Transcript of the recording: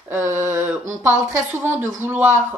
On parle très souvent de vouloir